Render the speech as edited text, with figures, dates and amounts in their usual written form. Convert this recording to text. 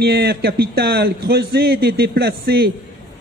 Capitale, creuset des déplacés.